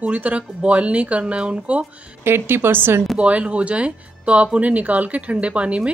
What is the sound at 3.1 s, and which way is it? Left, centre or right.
A woman's voice, right.